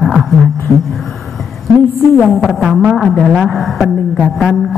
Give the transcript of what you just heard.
Ahmadi. Misi yang pertama adalah peningkatan.